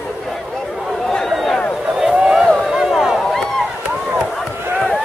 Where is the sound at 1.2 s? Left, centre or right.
Centre.